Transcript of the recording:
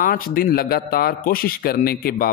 5 दिन लगातार कोशिश करने के।